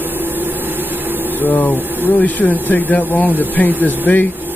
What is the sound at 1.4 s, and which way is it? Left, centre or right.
A man's voice, left.